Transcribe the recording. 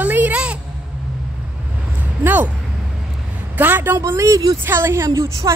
Believe that? No. God don't believe you telling him you trust.